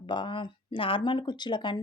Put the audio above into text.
Normal కుచ్చుల కంటే.